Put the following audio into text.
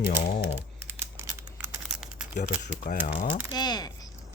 열어줄까요? 네.